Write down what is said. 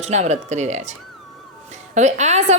વચનામૃત કરી રહ્યા છે. હવે આ.